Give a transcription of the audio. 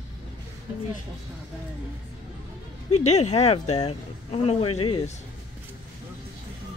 We did have that. I don't know where it is.